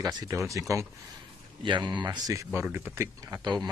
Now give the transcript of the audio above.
Dikasih daun singkong yang masih baru dipetik atau.